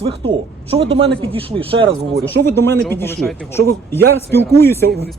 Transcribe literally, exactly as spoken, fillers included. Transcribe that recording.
Ви хто? Що ви до мене підійшли? Ще раз говорю, що ви до мене Що ви підійшли? Повишаєте Що ви... Я спілкуюся. Ні, ви не.